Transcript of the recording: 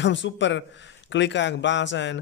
Super, kliká jak blázen.